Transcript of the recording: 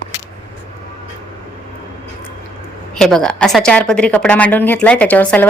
हे बघा, असा चार पदरी कपडा मांडून घेतलाय, त्याच्यावर सलवार.